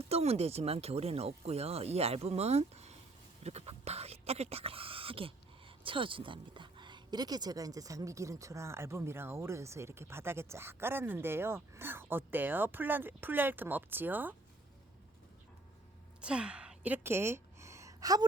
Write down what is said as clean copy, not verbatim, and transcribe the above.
똥은 되지만 겨울에는 없고요. 이 앨범은 이렇게 팍팍하게 따글따글하게 채워준답니다. 이렇게 제가 이제 장미 기름초랑 앨범이랑 어우러져서 이렇게 바닥에 쫙 깔았는데요. 어때요? 풀날 틈 없지요? 자, 이렇게 화분.